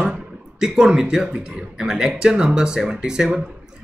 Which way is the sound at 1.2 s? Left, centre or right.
Centre.